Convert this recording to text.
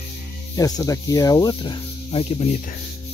Essa daqui é a outra. Olha que bonita.